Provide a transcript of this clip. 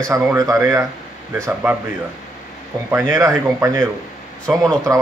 Esa noble tarea de salvar vidas. Compañeras y compañeros, somos los trabajadores.